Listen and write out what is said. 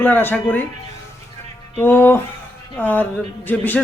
আশা করি। তো আর যে বিশেষ।